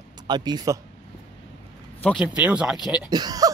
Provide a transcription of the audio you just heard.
Ibiza. Fucking feels like it.